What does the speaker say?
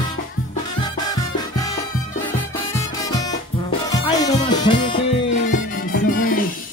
Ahí nomás, pariente. Eso pues.